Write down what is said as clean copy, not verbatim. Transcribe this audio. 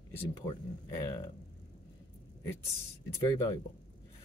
is important. It's very valuable.